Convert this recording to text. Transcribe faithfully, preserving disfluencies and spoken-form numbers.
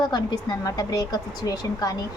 కనిపిస్తుంది అనమాట. Breakup situation కానీ.